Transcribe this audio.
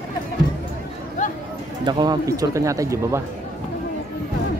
Hindi ko picture kanya tayo, baba.